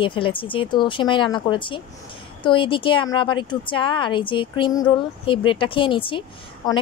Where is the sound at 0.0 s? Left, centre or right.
Left.